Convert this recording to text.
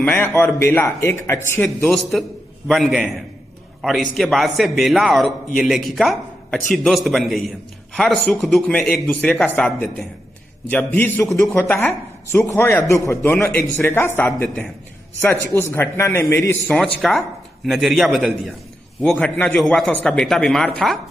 मैं और बेला एक अच्छे दोस्त बन गए हैं। और इसके बाद से बेला और ये लेखिका अच्छी दोस्त बन गई है। हर सुख दुख में एक दूसरे का साथ देते हैं। जब भी सुख दुख होता है, सुख हो या दुख हो, दोनों एक दूसरे का साथ देते हैं। सच, उस घटना ने मेरी सोच का नजरिया बदल दिया। वो घटना जो हुआ था, उसका बेटा बीमार था।